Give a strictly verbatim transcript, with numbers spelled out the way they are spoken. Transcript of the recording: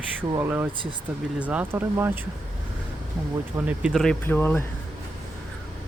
Щували оці стабілізатори, бачу. Мабуть, вони підриплювали.